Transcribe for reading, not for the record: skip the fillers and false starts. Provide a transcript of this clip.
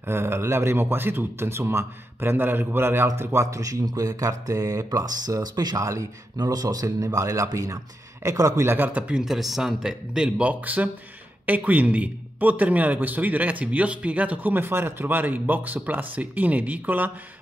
Le avremo quasi tutte, insomma, per andare a recuperare altre 4-5 carte plus speciali, non lo so se ne vale la pena. Eccola qui la carta più interessante del box. E quindi può terminare questo video, ragazzi, vi ho spiegato come fare a trovare i box plus in edicola.